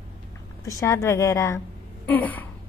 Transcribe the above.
प्रसाद वगैरह।